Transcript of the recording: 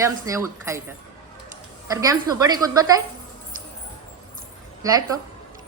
Games ને એવું જ ખાય છે. તાર ગેમ્સનું પડીકું જ બતાય, લાય તો.